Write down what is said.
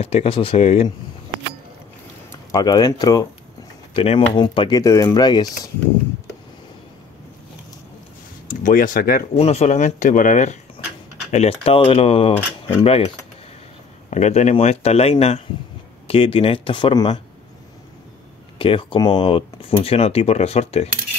Este caso se ve bien. Acá adentro tenemos un paquete de embragues. Voy a sacar uno solamente para ver el estado de los embragues. Acá tenemos esta laina que tiene esta forma, que es como funciona tipo resorte.